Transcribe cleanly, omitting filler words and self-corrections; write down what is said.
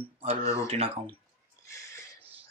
और रोटी ना खाऊं।